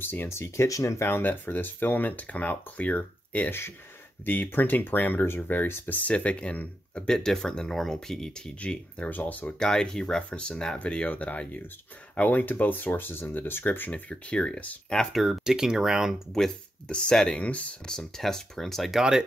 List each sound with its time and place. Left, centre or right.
0.0 s speech: left
0.3 s speech: left
0.7 s speech: left
1.0 s speech: left
5.9 s speech: left
7.1 s speech: centre
8.5 s speech: left
9.6 s speech: centre; by 14.8 s left
15.1 s speech: centre
16.8 s speech: centre
17.8 s speech: centre